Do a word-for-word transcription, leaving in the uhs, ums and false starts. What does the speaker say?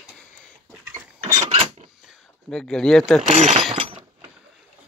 Reggeli etetés.